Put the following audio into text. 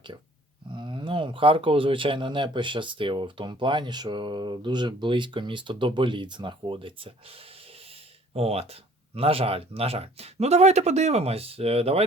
Ну, Харкову, звичайно, не пощастило в тому плані, що дуже близько місто до боліт знаходиться. От. На жаль, на жаль. Ну, давайте подивимось. Давайте.